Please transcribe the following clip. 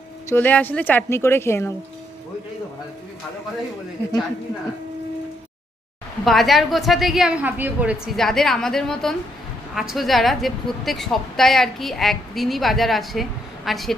চলে আসলে চাটনি করে খেয়ে নেবো। ওইটাই তো ভালো, তুমি ভালো কথাই বলেছো, চাটনি না। বাজার গোছাতে গিয়ে আমি হাঁপিয়ে পড়েছি। যাদের আমাদের মতন আছো যারা, যে প্রত্যেক সপ্তাহে আর কি একদিনই বাজার আসে, আর সেটা।